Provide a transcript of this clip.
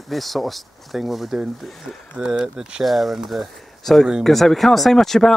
This sort of thing where we're doing the chair and the So I'm going to say we can't say much about